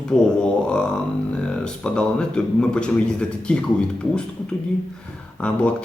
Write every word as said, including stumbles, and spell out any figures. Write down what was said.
Поступово е, спадало не, то ми почали їздити тільки у відпустку тоді, бо.